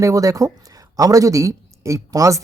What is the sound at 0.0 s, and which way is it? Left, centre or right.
Speech, right.